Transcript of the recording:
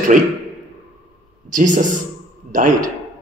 Jesus died.